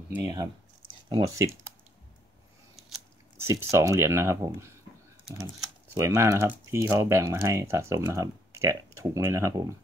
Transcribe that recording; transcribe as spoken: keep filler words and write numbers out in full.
นี่ครับ ทั้งหมดสิบ สิบสองเหรียญนะครับผม นะครับสวยมากนะครับ พี่เขาแบ่งมาให้สะสมนะครับ แกะถุงเลยนะครับผม